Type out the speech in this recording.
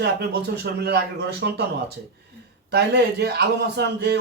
আপনি বলছেন শর্মিলার আগের ঘরে সন্তানও আছে, তাইলে যে আলম হাসান যে